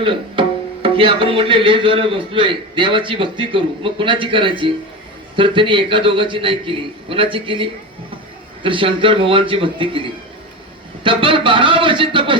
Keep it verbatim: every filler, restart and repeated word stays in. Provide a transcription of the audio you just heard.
की आपण म्हटले ले झालं बसलोय, देवाची भक्ती करू, मग कुणाची करायची? तर त्यांनी एका दोघाची नाही केली. कुणाची केली? तर शंकर भगवानची भक्ती केली. तब्बल बारा वर्षे तपस्या.